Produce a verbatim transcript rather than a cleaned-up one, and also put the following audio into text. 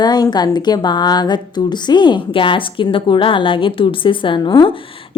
ఇంకా అందుకే బాగా తుడిసి గ్యాస్ కింద కూడా అలాగే తుడిసేసాను.